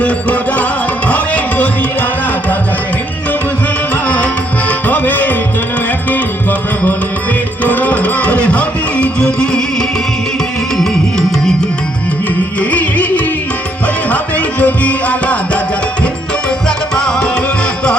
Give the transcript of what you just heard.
কোরআন। হবে যদি আলাদা জাত হিন্দু মুসলমান, তবে কেন একই কথা বলে বেদ কোরআন? ওরে হবে যদি, ওরে হবে যদি আলাদা জাত হিন্দু মুসলমান।